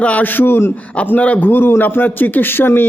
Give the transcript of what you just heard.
আসুন, আপনারা ঘুরুন, আপনারা চিকিৎসা নিন।